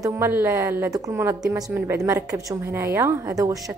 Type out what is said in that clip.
هما دوك المنظمات من بعد ما ركبتهم هنايا، هذا هو الشكل.